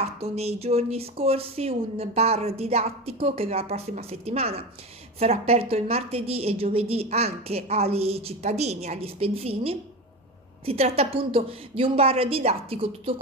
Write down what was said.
Nei giorni scorsi un bar didattico che dalla prossima settimana sarà aperto il martedì e giovedì anche ai cittadini, agli spezzini. Si tratta appunto di un bar didattico tutto